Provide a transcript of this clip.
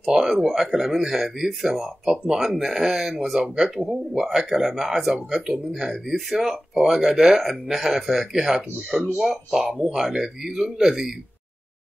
الطائر وأكل من هذه الثمار، فاطمأن آن وزوجته وأكل مع زوجته من هذه الثمار، فوجدا أنها فاكهة حلوة طعمها لذيذ لذيذ.